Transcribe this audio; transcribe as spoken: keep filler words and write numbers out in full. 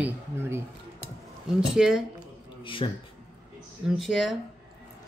نوری. این چیه؟ Shrimp. اون چیه؟